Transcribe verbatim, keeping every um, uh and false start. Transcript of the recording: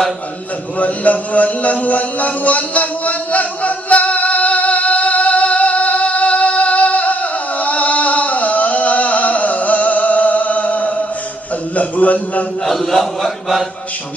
আল্লাহু আল্লাহু আল্লাহু আল্লাহু আল্লাহু আল্লাহু আল্লাহু আল্লাহু আল্লাহু আকবার।